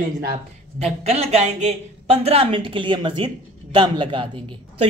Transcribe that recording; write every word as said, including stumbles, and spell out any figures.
जनाब ढक्कन लगाएंगे, पंद्रह मिनट के लिए मजीद दम लगा देंगे। तो।